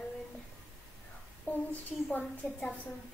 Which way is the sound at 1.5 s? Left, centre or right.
Left.